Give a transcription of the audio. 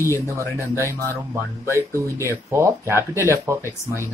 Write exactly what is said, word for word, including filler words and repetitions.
എന്ന് പറയുന്നത് എന്തായി മാറും? One by two into f of capital F of x minus.